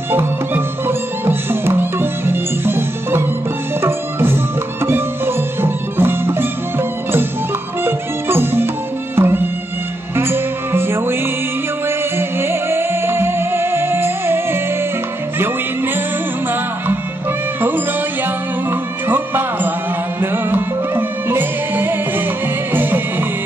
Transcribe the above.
ယဝေယဝေယဝေနမဘုံတော်ရောင်ထုတ်ပါပါလို့လေ။